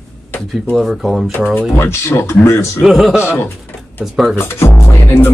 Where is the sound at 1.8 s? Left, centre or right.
Left.